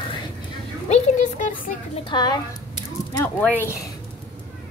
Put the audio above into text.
We can just go to sleep in the car. Don't worry.